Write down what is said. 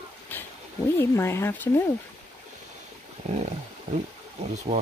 We might have to move. Yeah. Ooh, I just walked.